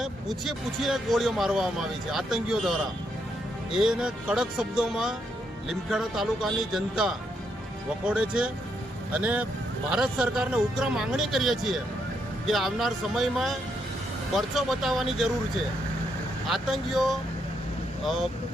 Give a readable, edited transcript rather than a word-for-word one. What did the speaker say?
પૂછી પૂછીને ગોળીઓ મારવામાં આવી છે આતંકીઓ દ્વારા. એને કડક શબ્દોમાં લીમખેડા તાલુકાની જનતા વખોડે છે અને ભારત સરકારને ઉગ્ર માંગણી કરીએ છીએ કે આવનાર સમયમાં પરચો બતાવવાની જરૂર છે. આતંકીઓ.